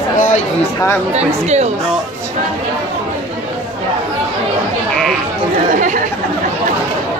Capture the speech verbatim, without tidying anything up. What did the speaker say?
Why use hands Them when you skills. cannot?